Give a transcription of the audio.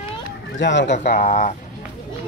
Jangan kakak.